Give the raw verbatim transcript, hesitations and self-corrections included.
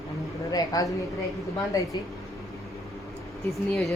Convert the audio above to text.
आणि इकडं रॅक, अजून एक रॅक इथं बांधायची, तीच नियोजन.